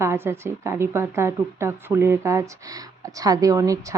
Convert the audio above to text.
গাছ আছে, কারি পাতা, টুকটাক ফুলের গাছ, ছাদে অনেক।